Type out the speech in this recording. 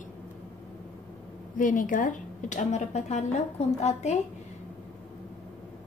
Vinegar እጨምርበታለሁ ኮምጣጤ።